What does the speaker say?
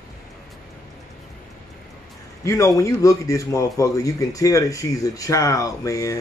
You know, when you look at this motherfucker, you can tell that she's a child, man.